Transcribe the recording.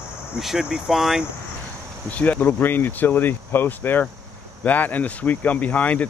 We should be fine. You see that little green utility post there? That and the sweetgum behind it.